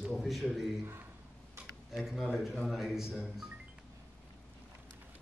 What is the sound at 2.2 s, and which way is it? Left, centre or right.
Speech, centre.